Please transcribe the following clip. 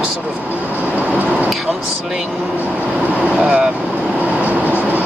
Sort of counselling.